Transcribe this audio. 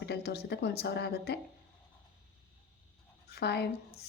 Hospital ತೋರಿಸೋದಕ್ಕೆ 1000 ಆಗುತ್ತೆ. 5.